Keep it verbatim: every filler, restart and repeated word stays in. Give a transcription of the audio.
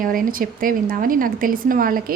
ఎవరైనా చెప్తే విందామని నాకు తెలిసిన వాళ్ళకి.